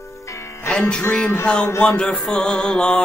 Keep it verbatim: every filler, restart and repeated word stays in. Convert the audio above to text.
And dream how wonderful our